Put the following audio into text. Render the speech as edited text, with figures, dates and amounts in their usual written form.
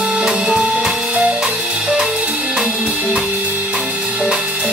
(no speech)